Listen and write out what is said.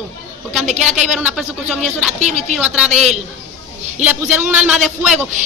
Porque donde quiera que iba era una persecución y eso era tiro y tiro atrás de él. Y le pusieron un arma de fuego.